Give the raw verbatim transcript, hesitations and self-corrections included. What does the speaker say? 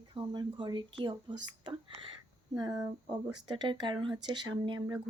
আমার ঘরের কি অবস্থা। অবস্থাটার কারণ হচ্ছে সামনে আমরা।